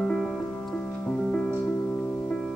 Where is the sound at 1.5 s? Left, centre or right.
Left.